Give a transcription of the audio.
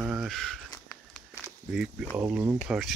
Büyük bir avlunun parçası.